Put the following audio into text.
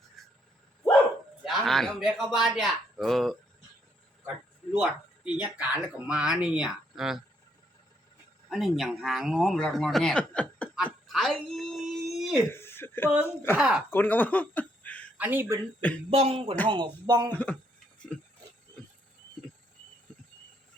ยัง เดี๋ยวเข้าบ้านเนี่ย เออ ก็ลวดตี้เยียะก๋านแล้วก็มานี่อ่ะ อันนี้ยังหางงอมละงอแง อัดไทย เปิ้งค่ะ คนก็ อันนี้เป๋นบ้อง เปิ้นฮ้องว่าบ้อง